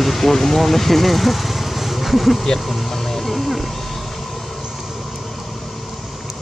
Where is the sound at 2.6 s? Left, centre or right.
Centre.